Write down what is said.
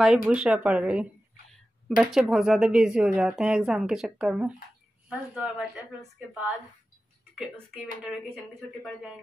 हमारी बुशरा पढ़ रही। बच्चे बहुत ज़्यादा बिजी हो जाते हैं एग्ज़ाम के चक्कर में। बस 2 बचे, फिर उसके बाद उसकी विंटर वेकेशन की छुट्टी पड़ जाएगी।